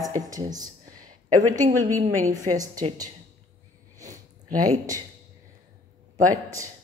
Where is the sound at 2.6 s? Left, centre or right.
Centre.